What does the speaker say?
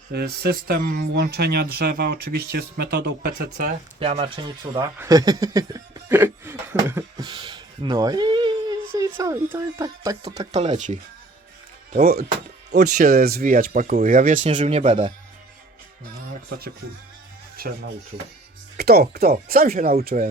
System łączenia drzewa oczywiście jest metodą PCC. Piana czyni cuda. No i co? I to, tak to leci. To ucz się zwijać pakuły, ja wiecznie żył nie będę. No, jak to cię kurczę nauczył. Kto? Kto? Sam się nauczyłem.